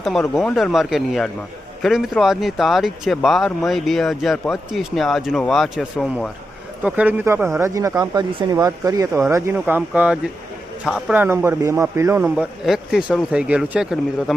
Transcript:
તમારું ગોંડલ માર્કેટની યાર્ડમાં. ખેડૂત મિત્રો, આજની તારીખ છે 12 મઈ 2025ને આજનો વાર છે સોમવાર. તો ખેડૂત મિત્રો, આપણે હરાજીના કામકાજ વિશેની વાત કરીએ તો હરાજીનું કામકાજ છાપરા નંબર 2માં પીલો નંબર 1થી શરૂ થઈ ગયેલું છે. ખેડૂત મિત્રો, તમે